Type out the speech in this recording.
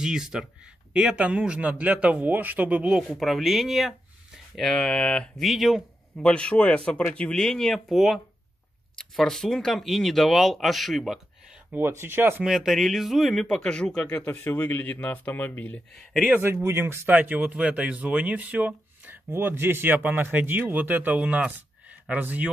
Резистор. Это нужно для того, чтобы блок управления видел большое сопротивление по форсункам и не давал ошибок. Вот, сейчас мы это реализуем и покажу, как это все выглядит на автомобиле. Резать будем, кстати, вот в этой зоне все. Вот здесь я понаходил. Вот это у нас разъем.